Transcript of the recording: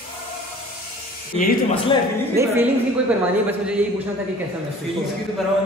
यही तो मसला है। नहीं, फीलिंग्स की कोई परवाह नहीं, बस मुझे यही पूछना था कि कैसा महसूस हो रहा है। फीलिंग्स की तो परवाह।